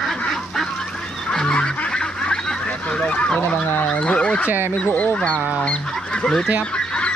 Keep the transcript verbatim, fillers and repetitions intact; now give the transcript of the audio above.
Ừ. Đây là bằng gỗ tre với gỗ và lưới thép.